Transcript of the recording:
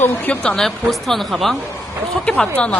너무 귀엽지 않아요? 보스턴 가방? 첫 개 봤잖아.